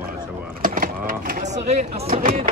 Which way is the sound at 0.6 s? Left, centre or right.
Right.